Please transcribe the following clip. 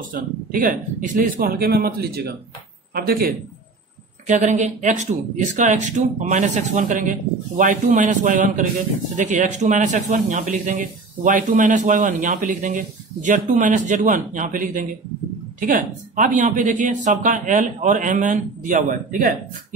Question, ठीक है, इसलिए इसको हल्के में मत लीजिएगा। अब देखिए क्या करेंगे, x2 इसका x2 और माइनस x1 करेंगे, y2 minus y1 करेंगे। तो देखिए x2 minus x1 यहाँ पे लिख देंगे, y2 minus y1 यहाँ पे लिख देंगे, z2 minus z1 यहाँ पे लिख देंगे, ठीक है। अब यहाँ पे देखिए सबका L और MN दिया हुआ है, ठीक है।